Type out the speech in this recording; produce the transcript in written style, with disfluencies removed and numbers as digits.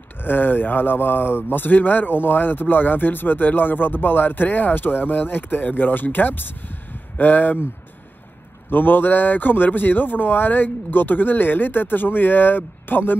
Jeg har laga masse filmer, og nå har jeg nettopp laga en film som heter Lange flate baller 3. Her står jeg med en ekte Edgarasjen caps. Nå må dere komme dere på kino, for nå er det godt å kunne le litt etter så mye pandemi.